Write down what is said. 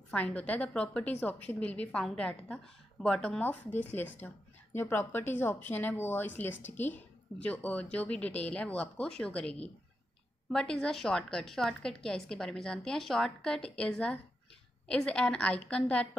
Find होता है। The properties option will be found at the bottom of this list. जो properties option है वो इस लिस्ट की जो भी डिटेल है वो आपको शो करेगी। What is a shortcut? Shortcut क्या है इसके बारे में जानते हैं। Shortcut is an icon that